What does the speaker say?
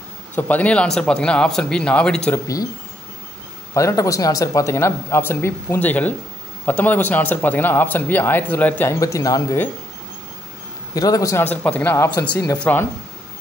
So 17 answer பார்த்தீங்கன்னா option B நாவடி சுரப்பி. 18 question answer பார்த்தீங்கன்னா ஆப்ஷன் பி பூஞ்சைகள். 19 கொஸ்டின் ஆன்சர் பார்த்தீங்கன்னா option B 1954. 20 question answer பார்த்தீங்கன்னா option C nephron.